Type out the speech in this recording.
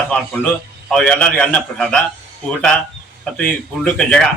ಮಾಡಿಕೊಂಡು ಅವ್ರೆಲ್ಲರಿಗೂ ಅನ್ನ ಪ್ರಸಾದ, ಊಟ ಮತ್ತು ಈ ಕುಂಡಕ್ಕೆ ಜಾಗ.